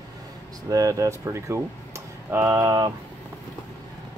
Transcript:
So that's pretty cool.